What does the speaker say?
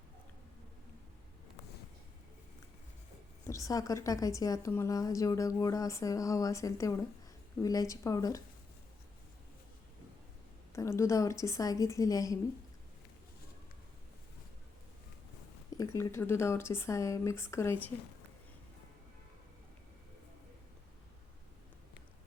तर साखर टाकायची आहे, तुम्हाला जेवढं गोड असं हवं असेल तेवढं. विलायची पावडर. तर दुधावरची साय घेतलेली आहे मी, 1 लिटर दुधावरची साय मिक्स करायची.